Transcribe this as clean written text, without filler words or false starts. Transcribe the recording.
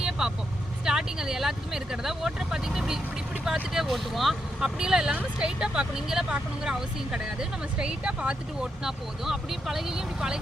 பார்ப்போம். ஸ்டார்டிங் அது எல்லாத்துக்குமே இருக்கிறதா. ஓட்டுற பார்த்தீங்கன்னா இப்படி இப்படி இப்படி பார்த்துட்டே ஓட்டுவோம். அப்படியெல்லாம் இல்லை, நம்ம ஸ்ட்ரைட்டாக பார்க்கணும். இங்கெல்லாம் பார்க்கணுங்கிற அவசியம் கிடையாது. நம்ம ஸ்ட்ரைட்டாக பார்த்துட்டு ஓட்டினா போதும். அப்படி பழகி இப்படி பழகி.